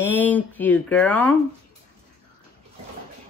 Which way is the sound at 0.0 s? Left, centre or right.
Centre.